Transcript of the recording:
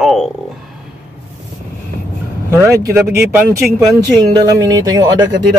Alright, kita pergi pancing-pancing dalam ini, tengok ada ke tidak.